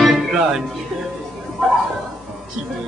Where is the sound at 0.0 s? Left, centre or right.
Centre.